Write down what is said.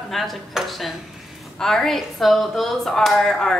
Magic potion. All right, so those are our